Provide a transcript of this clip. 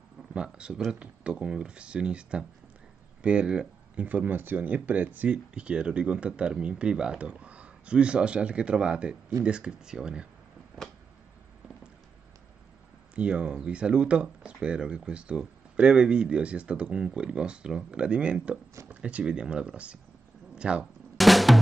ma soprattutto come professionista. Per informazioni e prezzi vi chiedo di contattarmi in privato sui social che trovate in descrizione. Io vi saluto, spero che questo breve video sia stato comunque di vostro gradimento e ci vediamo alla prossima. Ciao!